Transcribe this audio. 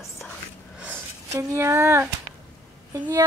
애니야, 애니야.